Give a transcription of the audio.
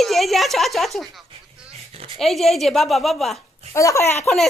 এই যে, আছো আছো আছো, এই যে এই যে, বাবা বাবা, ও দেখো এখন।